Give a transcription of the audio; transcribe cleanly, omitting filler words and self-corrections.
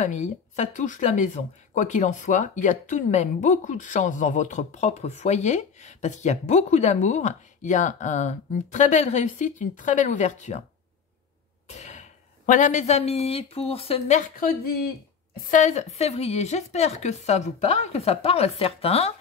Famille, ça touche la maison. Quoi qu'il en soit, il y a tout de même beaucoup de chance dans votre propre foyer, parce qu'il y a beaucoup d'amour, il y a une très belle réussite, une très belle ouverture. Voilà mes amis pour ce mercredi 16 février. J'espère que ça vous parle, que ça parle à certains.